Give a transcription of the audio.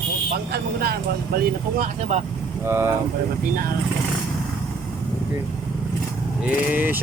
Bangkal mo na, bali na tunga siya ba? Ah, Bali matina. Okay. Eh,